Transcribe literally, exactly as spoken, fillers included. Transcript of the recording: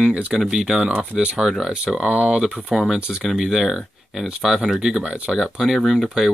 Is gonna be done off of this hard drive, so all the performance is gonna be there, and it's five hundred gigabytes, so I got plenty of room to play.